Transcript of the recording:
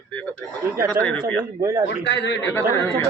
31 રૂપિયા. 31 રૂપિયા.